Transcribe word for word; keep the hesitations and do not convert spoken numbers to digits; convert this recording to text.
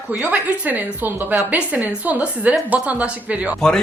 Koyuyor ve üç senenin sonunda veya beş senenin sonunda sizlere vatandaşlık veriyor. Parayı.